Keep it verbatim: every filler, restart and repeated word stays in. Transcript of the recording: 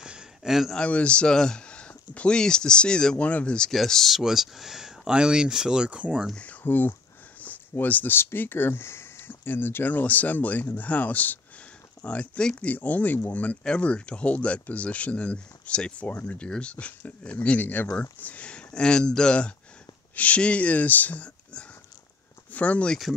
And I was uh, pleased to see that one of his guests was Eileen Filler Corn, who was the speaker in the General Assembly in the House. I think the only woman ever to hold that position in, say, four hundred years, meaning ever. And uh, she is firmly committed.